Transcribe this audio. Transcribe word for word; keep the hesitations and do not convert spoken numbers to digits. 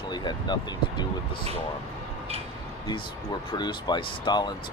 Had nothing to do with the storm. These were produced by Stalin's.